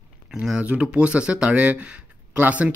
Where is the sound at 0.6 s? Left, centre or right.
Right.